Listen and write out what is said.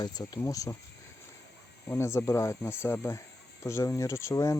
Тому що вони забирають на себе поживні речовини.